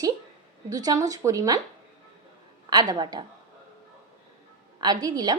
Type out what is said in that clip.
2 চামচ পরিমাণ আদা বাটা, আর দিয়ে দিলাম।